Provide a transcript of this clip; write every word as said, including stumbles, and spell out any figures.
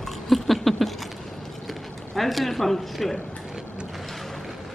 I'm eating it from the tray.